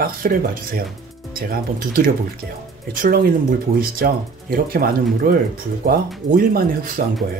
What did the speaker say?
박스를 봐주세요. 제가 한번 두드려 볼게요. 출렁이는 물 보이시죠? 이렇게 많은 물을 불과 5일 만에 흡수한 거예요.